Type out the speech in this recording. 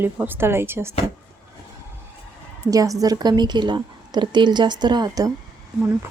Lollipops तळायचे असतात. Gas जर कमी केला तर तेल जास्त राहतं, म्हणून.